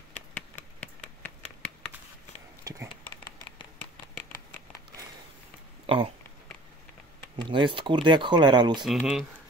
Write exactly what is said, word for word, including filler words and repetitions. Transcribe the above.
Czekaj. O. No jest kurde jak cholera luz. Mhm.